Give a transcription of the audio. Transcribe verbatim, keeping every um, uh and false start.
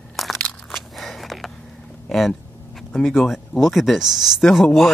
And let me go ahead. Look at this, still works.